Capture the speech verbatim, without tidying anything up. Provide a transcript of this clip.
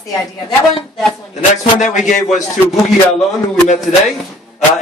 The idea of that one, that's one. The next one that we gave was to Boogie Ya'alon, who we met today. Uh,